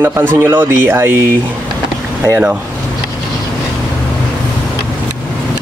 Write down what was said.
Napansin nyo, Lodi, ay ayan o.